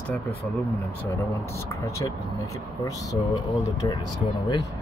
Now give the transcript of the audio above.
Type of aluminum, so I don't want to scratch it and make it worse, so all the dirt is going away.